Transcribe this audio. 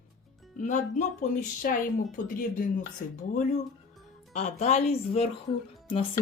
На дно поміщаємо подрібнену цибулю, а далі зверху насипаємо.